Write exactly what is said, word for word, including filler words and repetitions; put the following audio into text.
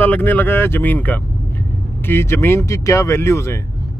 लगने लगा है ज़मीन का कि ज़मीन की क्या वैल्यूज़ हैं।